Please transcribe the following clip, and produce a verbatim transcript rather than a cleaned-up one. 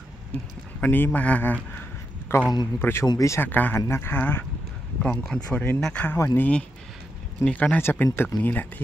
วันนี้มากองประชุมวิชาการนะคะ กอง conference นะคะวันนี้ นี่ก็น่าจะเป็นตึกนี้แหละที่